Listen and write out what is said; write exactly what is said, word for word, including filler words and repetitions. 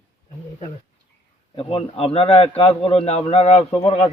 এখন আপনারা এক কাজ করুন, আপনারা সবার কাছে।